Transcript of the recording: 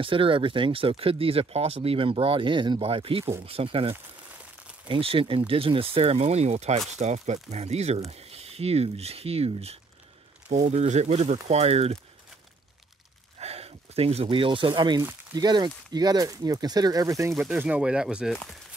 Consider everything. So could these have possibly been brought in by people? Some kind of ancient indigenous ceremonial type stuff. But man, these are huge, huge boulders. It would have required things with wheels. So, I mean, you gotta, you know, consider everything, but there's no way that was it.